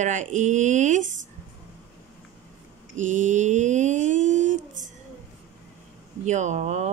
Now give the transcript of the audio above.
Is it your.